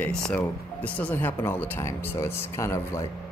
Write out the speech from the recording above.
Okay, so this doesn't happen all the time, so it's kind of like